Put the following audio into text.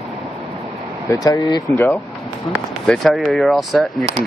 They tell you you can go? They tell you you're all set and you can